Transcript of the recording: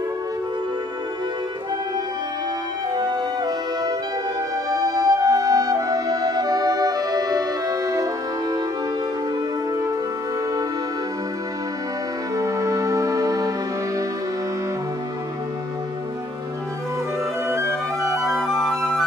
(no speech)